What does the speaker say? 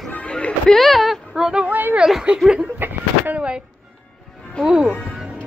Yeah! Run away, run away, run away. Ooh.